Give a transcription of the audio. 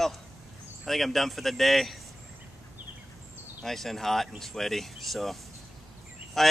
I think I'm done for the day. Nice and hot and sweaty. So I